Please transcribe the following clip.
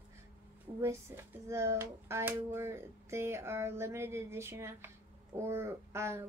With the they are limited edition or.